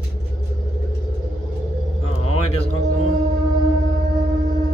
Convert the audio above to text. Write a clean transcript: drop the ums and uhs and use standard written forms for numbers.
Oh, it doesn't honk the horn.